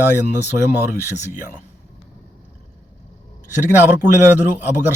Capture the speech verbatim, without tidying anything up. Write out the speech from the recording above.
എന്ന് സ്വയം അവർ വിശ്വസിക്കുകയാണ്. ശരിക്കും അവർക്കുള്ളിൽ അതൊരു അപകർഷ.